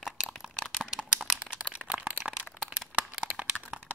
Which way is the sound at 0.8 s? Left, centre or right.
Centre.